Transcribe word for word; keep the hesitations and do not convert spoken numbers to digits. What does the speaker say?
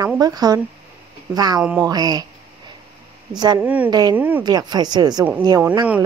Nóng bức hơn vào mùa hè, dẫn đến việc phải sử dụng nhiều năng lượng.